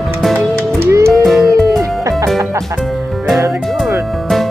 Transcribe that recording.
Very good.